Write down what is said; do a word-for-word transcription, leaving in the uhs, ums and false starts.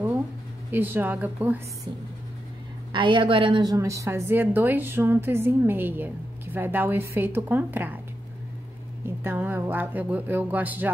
E joga por cima. Aí, agora, nós vamos fazer dois juntos em meia, que vai dar o efeito contrário. Então, eu, eu, eu gosto de